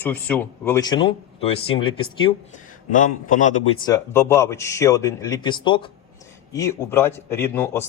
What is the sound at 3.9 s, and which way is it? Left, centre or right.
A man's voice, centre.